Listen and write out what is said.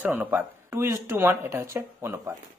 অনুপাত 2:1, এটা হচ্ছে অনুপাত।